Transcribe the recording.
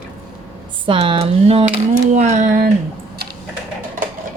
สามนอยเมื่อวาน